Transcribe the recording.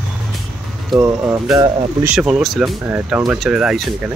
তো আমরা পুলিশে ফোন করছিলাম, টাউন ব্রাঞ্চের এরা আইসেন এখানে।